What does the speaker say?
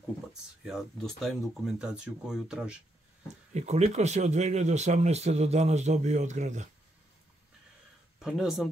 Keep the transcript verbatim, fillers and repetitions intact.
Kupac. Ja dostavim dokumentaciju koju traže. I koliko si od dve hiljade osamnaeste do danas dobio od grada? Pa ne znam.